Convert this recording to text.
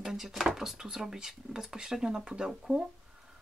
Będzie to po prostu zrobić bezpośrednio na pudełku.